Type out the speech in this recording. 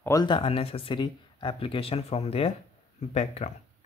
all the unnecessary application from their background.